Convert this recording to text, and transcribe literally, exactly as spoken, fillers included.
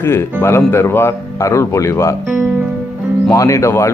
பலம் தருவார், அருள் பொழிவார். மானிட வாழ்.